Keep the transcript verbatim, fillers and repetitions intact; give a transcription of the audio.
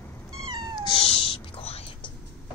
Shh, be quiet.